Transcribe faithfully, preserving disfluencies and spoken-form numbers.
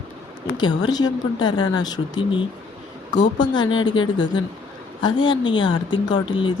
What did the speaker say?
ఇంకెవరు చంపుంటారా నా శృతిని? కోపంగానే అడిగాడు గగన్. అదే అన్నయ్య, అర్థం కావటం లేదు.